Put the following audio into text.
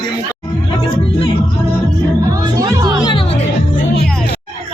Junior আমাদের।